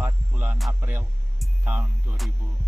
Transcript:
Bulan April tahun 2000.